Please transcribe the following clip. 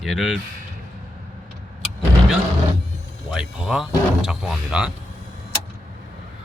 얘를 누르면 와이퍼가 작동합니다.